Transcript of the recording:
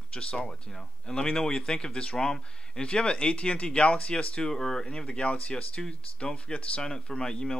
Just solid, you know. And let me know what you think of this ROM. And if you have an AT&T Galaxy S2 or any of the Galaxy S2s, don't forget to sign up for my email.